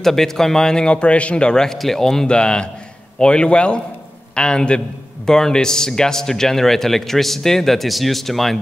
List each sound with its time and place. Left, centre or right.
0.0 s a man's voice: centre